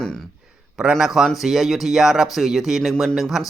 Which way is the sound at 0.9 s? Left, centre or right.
Centre.